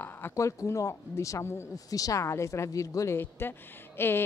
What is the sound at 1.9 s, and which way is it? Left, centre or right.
Speech, left.